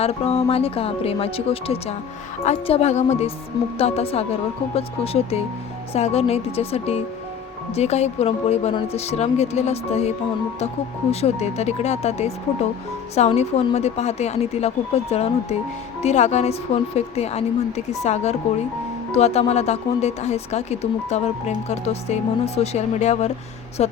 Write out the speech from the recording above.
प्रवाह मालिका प्रेमाची गोष्टच्या आजच्या भागामध्ये मुक्ता आता सागरवर खूपच खुश होते. सागरने तिच्यासाठी जे काही पुरणपोळी बनवण्याचं श्रम घेतलेलं असतं हे पाहून मुक्ता खूप खुश होते. तर इकडे आता तेच फोटो सावनी फोनमध्ये पाहते आणि तिला खूपच जळण होते. ती रागानेच फोन फेकते आणि म्हणते की सागर कोळी, तू आता मला दाखवून देत आहेस का की तू मुक्तावर प्रेम करतोस ते, म्हणून सोशल मीडियावर.